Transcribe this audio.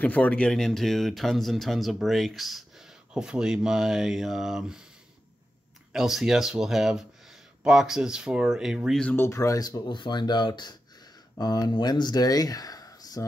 Looking forward to getting into tons and tons of breaks. Hopefully my LCS will have boxes for a reasonable price, but we'll find out on Wednesday. So.